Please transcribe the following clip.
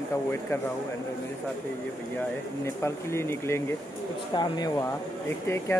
का वेट कर रहा हूँ एंड मेरे साथ ये भैया है, नेपाल के लिए निकलेंगे, कुछ काम है वहाँ, देखते हैं क्या।